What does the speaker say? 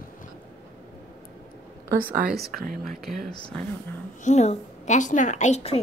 It's ice cream, I guess. I don't know. No, that's not ice cream.